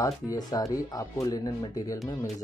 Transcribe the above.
ये साड़ी आपको linen material में मिल।